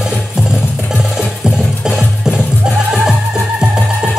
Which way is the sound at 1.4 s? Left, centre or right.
Centre.